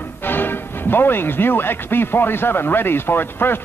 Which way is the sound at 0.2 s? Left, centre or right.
Left.